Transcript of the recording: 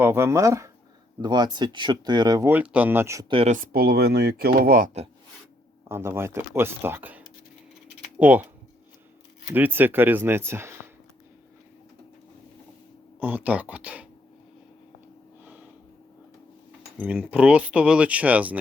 ВМР 24 вольта на 4,5 кВт. А давайте ось так. О! Дивіться, яка різниця. Отак от. Він просто величезний.